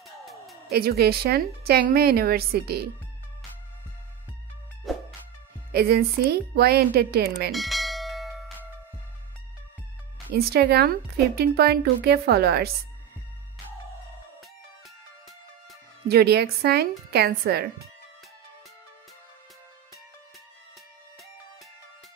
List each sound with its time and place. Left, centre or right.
0.0 s music: centre
0.7 s speech: right
4.9 s music: centre
5.7 s speech: right
7.5 s bell: centre
10.3 s speech: right
16.1 s speech: right